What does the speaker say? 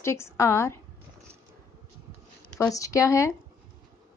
Are, first क्या है?